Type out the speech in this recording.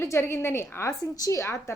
జరిగిందని ఆశించి ఆ.